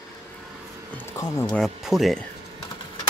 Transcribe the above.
I can't remember where I put it.